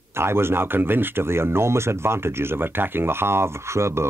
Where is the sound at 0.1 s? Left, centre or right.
Right.